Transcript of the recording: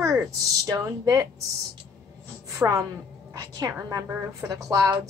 Stone bits from, I can't remember, for the clouds.